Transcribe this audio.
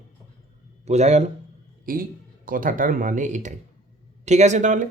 বোঝা গেল? এই কথাটার মানে এটাই, ঠিক আছে? তাহলে।